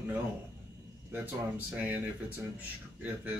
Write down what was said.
Know. That's what I'm saying. If it's